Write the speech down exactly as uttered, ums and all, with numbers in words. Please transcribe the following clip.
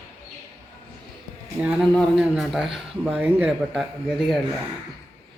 ഞാനെന്ന് പറഞ്ഞു തന്നാട്ടെ ഭയങ്കരപ്പെട്ട ഗതികേടിലാണ്.